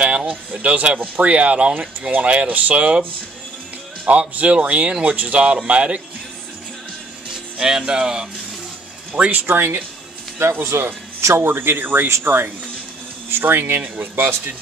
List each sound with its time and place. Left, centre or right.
0.0 s a sound: right
0.3 s speech: right
4.0 s speech: right
7.5 s speech: centre
9.1 s speech: right
9.5 s speech: right
10.4 s a man's voice: right
11.5 s speech: right